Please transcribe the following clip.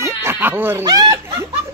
Ngawur iki.